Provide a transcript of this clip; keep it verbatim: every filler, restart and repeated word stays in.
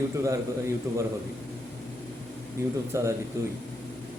YouTuber YouTuber হবি, YouTube চালাবি তুই।